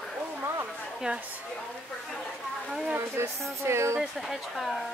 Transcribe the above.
Oh, Mom. Yes. Oh yeah, There's this too. There's the hedgehog.